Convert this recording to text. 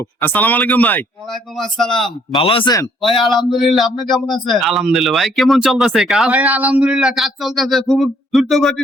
আসসালামু আলাইকুম ভাই। ওয়ালাইকুম আসসালাম। ভালো আছেন? ভাই আলহামদুলিল্লাহ, আপনি কেমন আছেন? আলহামদুলিল্লাহ ভাই, কেমন চলতেছে কাজ? ভাই আলহামদুলিল্লাহ, কাজ চলতেছে খুব দ্রুত গতি।